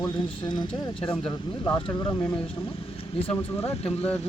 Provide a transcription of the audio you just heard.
Industry నుంచే చేయడం జరుగుతుంది. లాస్ట్ ఇయర్ కూడా మేమే చేసినాము. ఈ సంవత్సరం కూడా టెంపుల్.